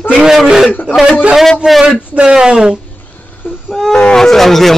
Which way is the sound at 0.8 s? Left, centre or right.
Centre.